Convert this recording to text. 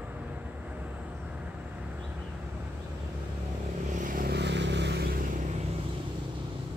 (no speech)